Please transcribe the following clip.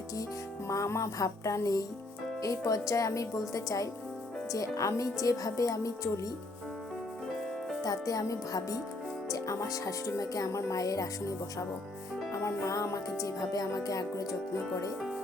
কি মা মা ভাবটা নেই। এই পর্যায়ে আমি বলতে চাই যে আমি যেভাবে আমি চলি তাতে আমি ভাবি যে আমার শাশুড়ি মাকে আমার মায়ের আসনে বসাবো। আমার মা আমাকে যেভাবে আমাকে আগ্রহ যত্ন করে।